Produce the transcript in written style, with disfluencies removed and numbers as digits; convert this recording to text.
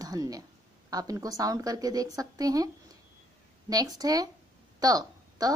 आप इनको साउंड करके देख सकते हैं। नेक्स्ट है त। त।